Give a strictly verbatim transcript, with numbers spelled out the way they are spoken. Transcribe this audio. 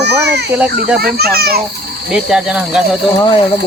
ઉભા ને પેલા બીજા ભાઈ ફોન કરો, બે ચાર જણા હંગાત હોય તો. હા, એનો.